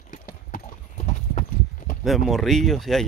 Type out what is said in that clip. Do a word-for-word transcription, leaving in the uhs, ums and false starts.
De morrillos y allá.